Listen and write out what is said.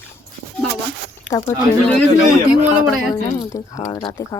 বাবা। তারপর ট্রেনে উঠে খাওয়া দাওয়া করে নিলাম, ওদের খাওয়া রাতে খাওয়া।